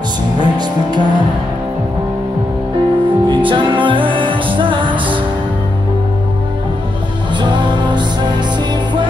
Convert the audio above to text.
Sin explicar, y ya no estás. Yo no sé si fue.